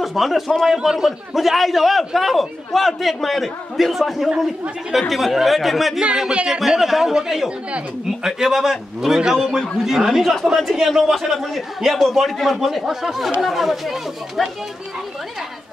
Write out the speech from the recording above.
भनेर समय गरौँ भने मुझे आइज हो कहाँ हो वा टेकमा अरे तेरो स्वास्नी हो नि। मेरो गाउँ हो क्या यो? ए बाबा तपाईँ गाउँ मैले बुझेँ। हामी जस्तो मान्छे यहाँ नबसेर यहाँ बढी तिमीहरू बोल्ने।